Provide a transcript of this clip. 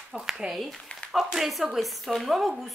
Ok, ho preso questo nuovo gusto.